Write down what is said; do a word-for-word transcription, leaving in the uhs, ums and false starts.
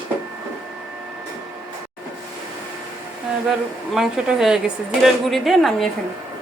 এবার মাংসটা হয়ে গেছে, জিরার গুঁড়ি দিয়ে নামিয়ে ফেলি।